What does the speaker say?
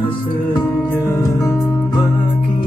Senja makin.